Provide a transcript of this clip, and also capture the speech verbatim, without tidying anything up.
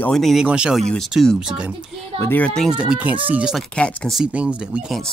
The only thing they're gonna show you is tubes, okay? But there are things that we can't see, just like cats can see things that we can't see.